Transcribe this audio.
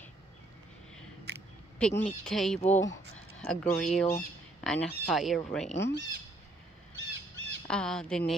Picnic table, a grill, and a fire ring. The